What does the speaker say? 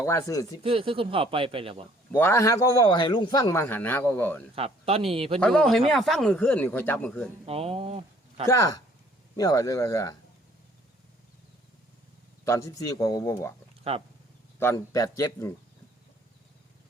ว่าซื้อสิ คือคุณพ่อปล่อยไปแล้วบ่ บ่หาก็เว้าให้ลุงฟังมาหันหาก็เว้าน่ะ ครับ ตอนนี้เพิ่น ข่อยเว้าให้เมียฟังมื้อคืนนี่ข่อยจับมื้อคืน อ๋อครับ จ้าเมียว่าจังว่าจ้าตอน14กว่าก็บ่บอก ครับ ตอน87นี่